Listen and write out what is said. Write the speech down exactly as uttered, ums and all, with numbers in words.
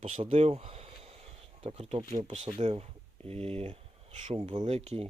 Посадив, та картоплю я посадив, і шум великий.